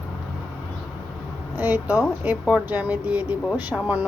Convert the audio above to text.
এই তো এ পর্যায়ে আমি দিয়ে দিব সামান্য।